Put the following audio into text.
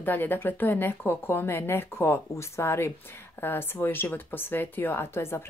Dalje. Dakle, to je neko kome je neko u stvari svoj život posvetio, a to je zapravo